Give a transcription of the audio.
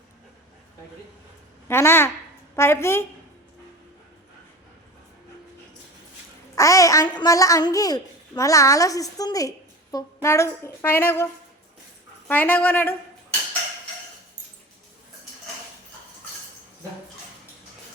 నానా పైప్ది. అయ్ మళ్ళీ అంగి మళ్ళీ ఆలోచిస్తుంది. పో నడు, పైన పో, పైన పో నడు.